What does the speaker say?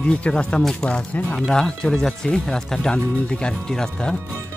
একটা রাস্তা মুখ করা আছে, আমরা চলে যাচ্ছি রাস্তার ডান দিকে আরেকটি রাস্তা।